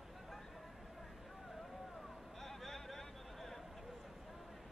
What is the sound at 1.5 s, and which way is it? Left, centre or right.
Vehicle, centre.